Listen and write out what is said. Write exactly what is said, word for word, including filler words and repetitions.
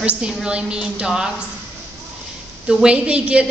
Ever seen really mean dogs? The way they get